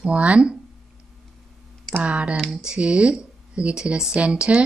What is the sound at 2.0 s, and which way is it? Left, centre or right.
Speech, right.